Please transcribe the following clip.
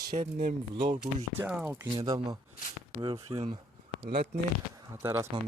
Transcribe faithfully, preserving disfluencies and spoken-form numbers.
Jesiennym vlogu z działki. Niedawno był film letni, a teraz mamy.